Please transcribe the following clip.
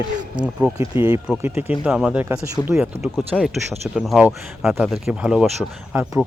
প্রকৃতি, এই প্রকৃতি কিন্তু আমাদের কাছে শুধু এতটুকু চায়, একটু সচেতন হও আর তাদেরকে ভালোবাসো। আর।